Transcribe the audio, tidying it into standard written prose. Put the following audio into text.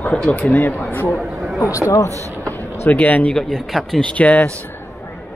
Quick look in here before it all starts. So again, you got your captain's chairs.